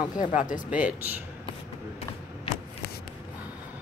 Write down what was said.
Don't care about this bitch.